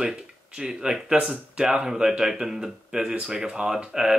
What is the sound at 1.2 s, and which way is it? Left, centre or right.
Speech, right.